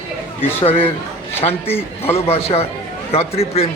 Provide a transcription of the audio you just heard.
ঈশ্বরের শান্তি, ভালোবাসা, ভ্রাতৃপ্রেম।